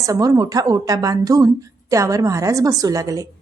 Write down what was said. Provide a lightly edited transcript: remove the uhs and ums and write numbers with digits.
समोर मोठा ओटा बांधून त्यावर महाराज बसू लागले.